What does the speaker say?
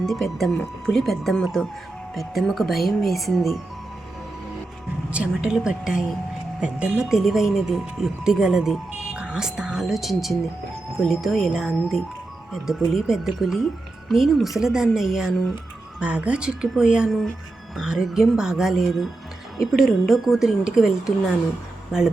అంది పెద్దమ్మ పులి పెద్దమ్మతో. పెద్దమ్మకు భయం వేసింది. చెమటలు పట్టాయి. పెద్దమ్మ తెలివైనది, యుక్తిగలది. కాస్త ఆలోచించింది. పులితో ఇలా అంది: పెద్ద పులి, పెద్ద పులి, నేను ముసలిదాన్నయ్యాను, బాగా చిక్కిపోయాను, ఆరోగ్యం బాగాలేదు. ఇప్పుడు రెండో కూతురు ఇంటికి వెళ్తున్నాను. వాళ్ళు.